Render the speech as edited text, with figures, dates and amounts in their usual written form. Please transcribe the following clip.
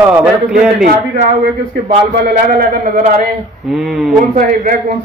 मतलब क्लियरली दिखा भी रहा हुआ है कि उसके बाल बाल अलग अलग नजर आ रहे हैं, कौन सा हिल रहा है कौन।